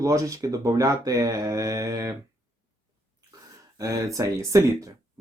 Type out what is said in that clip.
Ложечки додати цієї селітри.